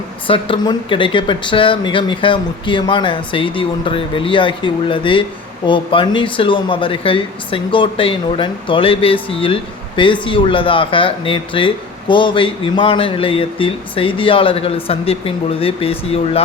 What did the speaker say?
சற்று முன் கிடைக்கப்பெற்ற மிக மிக முக்கியமான செய்தி ஒன்று வெளியாகி உள்ளது. ஓ பன்னீர்செல்வம் அவர்கள் செங்கோட்டையனுடன் தொலைபேசியில் பேசியுள்ளதாக நேற்று கோவை விமான நிலையத்தில் செய்தியாளர்கள் சந்திப்பின் பொழுது பேசியுள்ளார்.